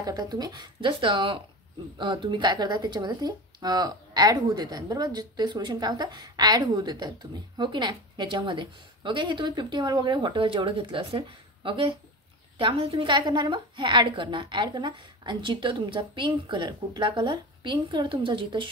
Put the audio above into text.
करता तुम्ही? जस्ट तुम्ही काय करता, त्याच्यामध्ये ते ॲड होऊ देतात, बरोबर? ते सोल्युशन काय होतं, ॲड होऊ देतात तुम्ही, हो की नाही याच्यामध्ये? ओके, हे तुम्ही 50 ml वगैरे व्हॉटेवर जेवढं घेतलं असेल, ओके, त्यामध्ये तुम्ही काय करणार आहे मग? हे ॲड करणार, ॲड करणार आणि जिथं तुमचा पिंक कलर, कुठला colour? Pink colour तुमचा जिथं.